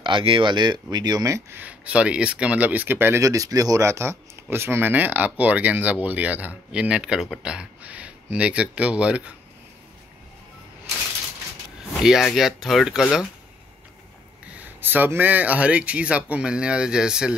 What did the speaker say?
आगे वाले वीडियो में, सॉरी इसके मतलब इसके पहले जो डिस्प्ले हो रहा था उसमें मैंने आपको ऑर्गेन्जा बोल दिया था। ये नेट का दुपट्टा है, देख सकते हो वर्क। ये आ गया थर्ड कलर। सब में हर एक चीज़ आपको मिलने वाले, जैसे।